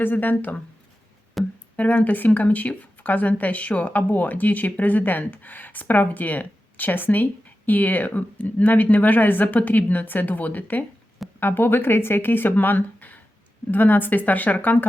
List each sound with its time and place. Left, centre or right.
0.0 s speech: left
1.4 s speech: centre
1.7 s speech: left